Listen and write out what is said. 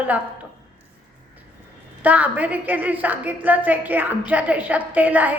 लागतं. तर अमेरिकेने सांगितलंच आहे की आमच्या देशात तेल आहे.